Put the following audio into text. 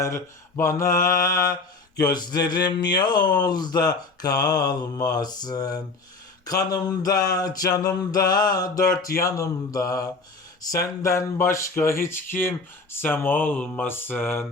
Bana, gözlerim yolda kalmasın. Kanımda, canımda, dört yanımda, senden başka hiç kimsem olmasın.